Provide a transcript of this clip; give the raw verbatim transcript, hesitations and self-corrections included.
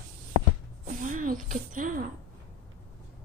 Wow, look at that.